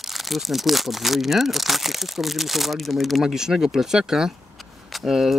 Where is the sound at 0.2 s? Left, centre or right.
Centre.